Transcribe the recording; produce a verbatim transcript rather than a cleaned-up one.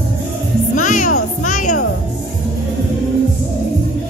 Smile, smile.